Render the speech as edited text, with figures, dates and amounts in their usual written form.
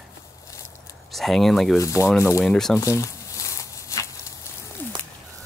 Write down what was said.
Just hanging like it was blown in the wind or something.